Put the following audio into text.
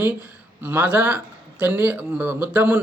माझा त्यांनी मुद्दामून.